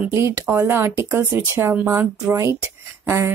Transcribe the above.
Complete all the articles which have marked right, and.